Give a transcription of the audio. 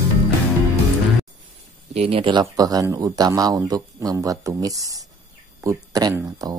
Ya, ini adalah bahan utama untuk membuat tumis putren atau